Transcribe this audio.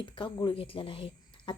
इतका गूळ घेतलेला आहे.